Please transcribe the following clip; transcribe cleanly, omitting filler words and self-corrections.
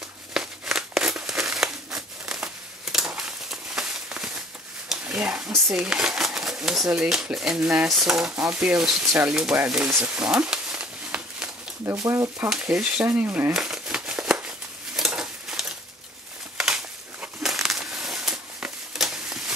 Yeah, I see there's a leaflet in there, so I'll be able to tell you where these are from. They're well packaged anyway.